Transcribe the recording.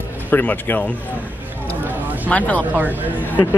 Pretty much gone. Mine fell apart.